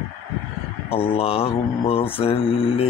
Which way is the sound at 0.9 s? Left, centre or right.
Left.